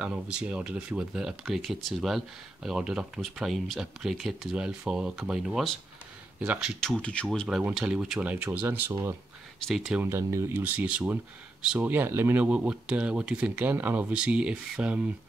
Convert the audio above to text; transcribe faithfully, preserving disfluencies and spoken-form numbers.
And obviously I ordered a few other upgrade kits as well. I ordered Optimus Prime's upgrade kit as well for Combiner Wars. There's actually two to choose, but I won't tell you which one I've chosen, so stay tuned and you, you'll see it soon. So yeah, let me know what what, uh, what you think, and obviously if um,